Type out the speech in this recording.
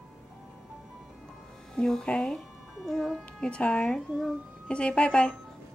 You okay? No. You tired? No. You say bye-bye.